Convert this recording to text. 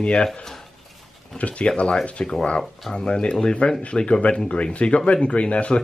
Just to get the lights to go out, and then it'll eventually go red and green. So you've got red and green there, so the